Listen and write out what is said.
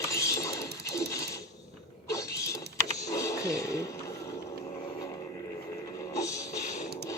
Okay.